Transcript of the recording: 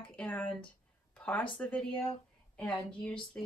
And pause the video and use the